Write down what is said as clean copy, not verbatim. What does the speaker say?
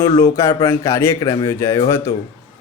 લોકાર્પણ કાર્યક્રમ યોજાયો હતો.